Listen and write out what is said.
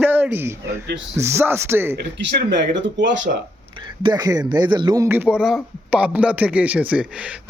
নারী জাস্ট। এটা কিসের ম্যাগ? এটা তো কুয়াশা। দেখেন, এই যে লুঙ্গি পরা পাবনা থেকে এসেছে।